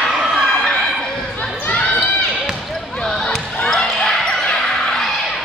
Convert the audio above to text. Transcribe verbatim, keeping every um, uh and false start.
There we go.